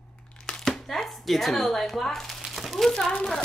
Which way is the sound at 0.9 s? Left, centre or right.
Centre.